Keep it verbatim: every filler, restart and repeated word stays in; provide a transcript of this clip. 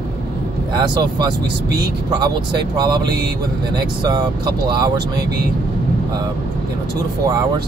As of as we speak, I would say probably within the next uh, couple hours, maybe, um, you know, two to four hours.